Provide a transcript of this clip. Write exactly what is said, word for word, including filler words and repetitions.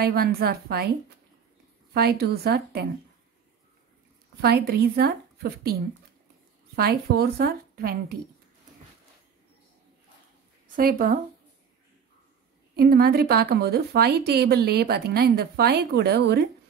Five ones are five, five twos are ten, five threes are fifteen, five fours are twenty. So இப்போ இந்த மாதிரி பார்க்கும்போது five டேபிள்லேயே பார்த்தீங்கன்னா இந்த ஃபைவ் கூட ஒரு.